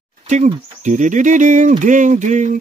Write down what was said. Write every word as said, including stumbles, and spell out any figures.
Ding, ding, ding, ding, ding, ding.